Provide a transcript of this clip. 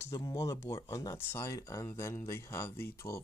To the motherboard on that side, and then they have the 12